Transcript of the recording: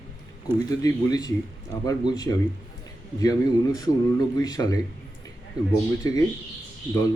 কবিতাতেই বলেছি, আবার বলছি আমি, যে আমি 1989 সালে বোম্বে থেকে 10।